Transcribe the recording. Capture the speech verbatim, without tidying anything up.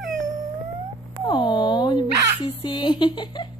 Oh, you big sissy.